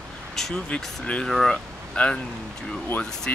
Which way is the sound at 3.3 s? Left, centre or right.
Left.